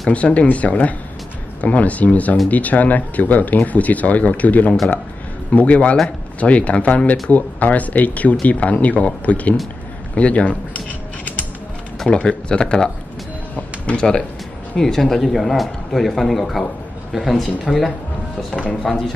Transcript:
咁雙釘嘅時候咧，咁可能市面上啲槍咧條 barrel 都已經附設咗呢個 QD 窿㗎啦。冇嘅話咧，就可以揀翻 Magpul RSA QD 版呢個配件，咁一樣扣落去就得㗎啦。好，咁再嚟呢條槍帶一樣啦，都係要翻呢個扣，要向前推咧，就鎖緊翻支槍。